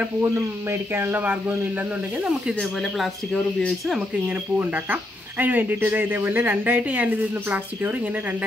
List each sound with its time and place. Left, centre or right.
0.2 s a woman's voice: right
5.4 s a woman's voice: right